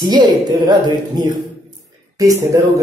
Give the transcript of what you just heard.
Сияет и радует мир. Песня «Дорога.